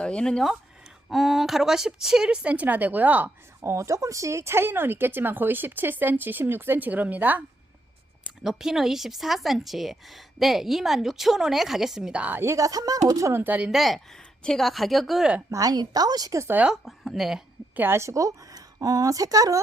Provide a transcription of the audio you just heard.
얘는요, 가로가 17cm나 되고요. 조금씩 차이는 있겠지만 거의 17cm, 16cm 그럽니다. 높이는 24cm. 네, 26,000원에 가겠습니다. 얘가 35,000원짜리인데 제가 가격을 많이 다운시켰어요. 네, 이렇게 아시고, 색깔은